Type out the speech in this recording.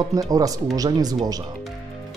Oraz ułożenie złoża.